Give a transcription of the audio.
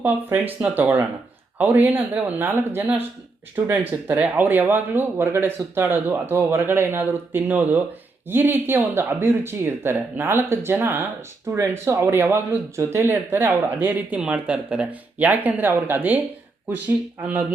Of ಫ್ರೆಂಡ್ಸ್ನ ತೊಗೊಳ್ಳೋಣ. ಅವ್ರು ಏನಂದರೆ, ಒಂದು ನಾಲ್ಕು ಜನ ಸ್ಟೂಡೆಂಟ್ಸ್ ಇರ್ತಾರೆ. ಅವ್ರು ಯಾವಾಗಲೂ ಹೊರಗಡೆ ಸುತ್ತಾಡೋದು ಅಥವಾ ಹೊರಗಡೆ ಏನಾದರೂ ತಿನ್ನೋದು, ಈ ರೀತಿಯ ಒಂದು ಅಭಿರುಚಿ ಇರ್ತಾರೆ. ನಾಲ್ಕು ಜನ ಸ್ಟೂಡೆಂಟ್ಸು ಅವ್ರು ಯಾವಾಗಲೂ ಜೊತೇಲೇ ಇರ್ತಾರೆ. ಅವ್ರು ಅದೇ ರೀತಿ ಮಾಡ್ತಾ ಇರ್ತಾರೆ. ಯಾಕೆಂದರೆ ಅವ್ರಿಗೆ ಅದೇ ಖುಷಿ ಅನ್ನೋದನ್ನ.